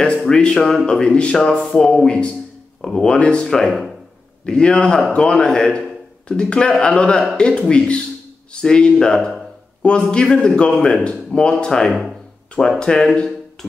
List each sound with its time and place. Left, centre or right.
0.2 s a man's voice: centre
11.9 s a sound: centre
12.6 s speech: centre